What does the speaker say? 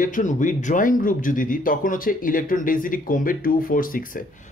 Electron withdrawing group যদি দিই, তখন হচ্ছে ইলেকট্রন ডেন্সিটি কমবে 2, 4, 6-এ।